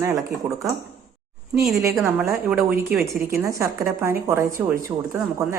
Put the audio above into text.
ഇളക്കി കൊടുക്കാം. ഇനി ഇതിലേക്ക് നമ്മൾ ഇവിടെ ഉരുക്കി വെച്ചിരിക്കുന്ന ശർക്കരപ്പാനി കുറേശ്ശെ ഒഴിച്ചു കൊടുത്ത് നമുക്കൊന്ന്